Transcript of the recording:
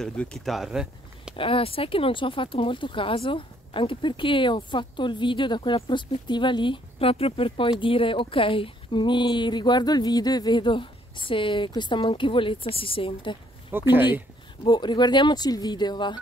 Delle due chitarre. Sai che non ci ho fatto molto caso, anche perché ho fatto il video da quella prospettiva lì, proprio per poi dire ok, mi riguardo il video e vedo se questa manchevolezza si sente. Ok. Quindi, boh, riguardiamoci il video, va.